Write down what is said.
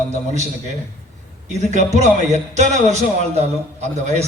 அந்த மனுஷனுக்கு? இதுக்கப்புறம் அவன் எத்தனை வருஷம் வாழ்ந்தாலும் அந்த வயசு.